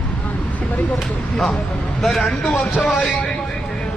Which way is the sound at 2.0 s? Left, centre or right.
Centre.